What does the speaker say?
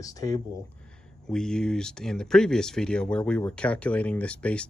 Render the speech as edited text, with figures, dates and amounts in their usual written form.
This table we used in the previous video where we were calculating this based